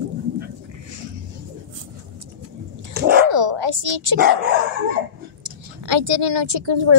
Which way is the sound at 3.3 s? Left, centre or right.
Right.